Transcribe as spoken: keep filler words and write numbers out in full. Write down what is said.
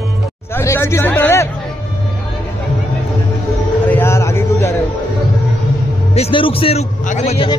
Excuse me brother. अरे यार, आगे क्यों जा रहे हो? इसने रुक से रुक, आगे मत जा।